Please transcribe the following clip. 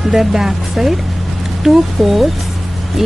The back side, two ports.